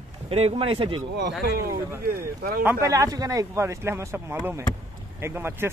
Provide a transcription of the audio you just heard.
अरे एक बार ऐसे जेबो, हम पहले आ चुके हैं ना एक बार, इसलिए हमें सब मालूम है एकदम अच्छे।